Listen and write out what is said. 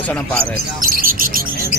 Ng pares.